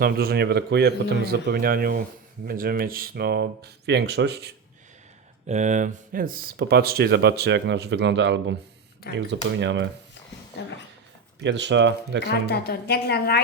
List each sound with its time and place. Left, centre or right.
0.0 s speech: right
5.5 s speech: right
10.6 s a woman's voice: left
11.3 s speech: right
12.2 s a woman's voice: left